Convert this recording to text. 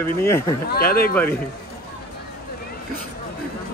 भी नहीं है, क्या दे एक बारी।